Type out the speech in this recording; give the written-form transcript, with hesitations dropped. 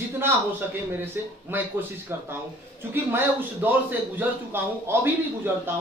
जितना हो सके मेरे से मैं कोशिश करता हूँ, क्योंकि मैं उस दौर से गुजर चुका हूँ, अभी भी गुजरता हूँ।